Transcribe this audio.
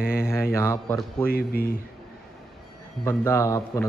हैं। यहाँ पर कोई भी बंदा आपको।